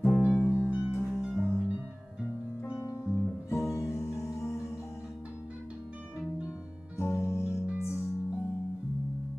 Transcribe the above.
(no speech)